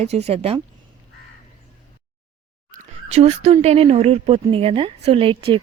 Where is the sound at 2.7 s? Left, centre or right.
Right.